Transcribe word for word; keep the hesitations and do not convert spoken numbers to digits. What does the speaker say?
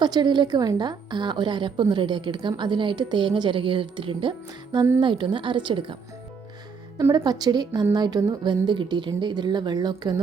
പച്ചടിയിലേക്ക് വേണ്ട ഒരു അരപ്പൊന്ന് റെഡിയാക്കി എടുക്കാം. അതിനായിട്ട് തേങ്ങ ചിരകിയെടുത്തിട്ടുണ്ട്. നന്നായിട്ടൊന്ന് അരച്ചെടുക്കാം. നമ്മുടെ പച്ചടി നന്നായിട്ടൊന്ന് വെന്ത് കിട്ടിയിട്ടുണ്ട്. ഇതിലുള്ള വെള്ളമൊക്കെ ഒന്ന്